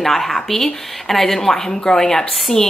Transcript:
Not happy, and I didn't want him growing up seeing